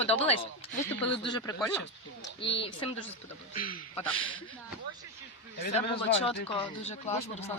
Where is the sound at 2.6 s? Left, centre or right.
Centre.